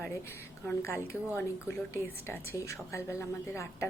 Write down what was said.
পারে, কারণ কালকেও অনেকগুলো টেস্ট আছে। সকালবেলা আমাদের 8টা।